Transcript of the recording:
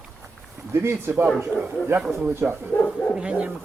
Дивіться, бабушка, як вас величати? Євгенія.